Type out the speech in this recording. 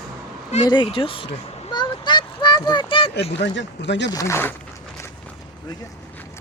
Nereye gidiyoruz? Buradan gel, buradan gel, buradan gel. Buraya gel.